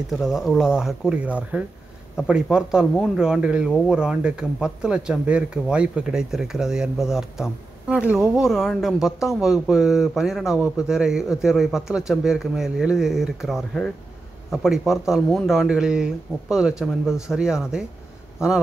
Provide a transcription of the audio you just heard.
உள்ளதாக கூறுகிறார்கள். அப்படி பார்த்தால் 3 ஆண்டுகளில் ஒவ்வொரு ஆண்டுக்கும் 10 லட்சம் பேருக்கு வாய்ப்பு கிடைத்திருக்கிறது என்பது அர்த்தம். தமிழ்நாட்டில் ஒவ்வொரு ஆண்டும் 10ஆம் வகுப்பு 12ஆம் வகுப்பு தேர்வை 10 லட்சம் பேருக்கு மேல் எழுதி இருக்கிறார்கள். அப்படி பார்த்தால் 3 ஆண்டுகளில் 30 லட்சம் என்பது சரியானதே. ஆனால்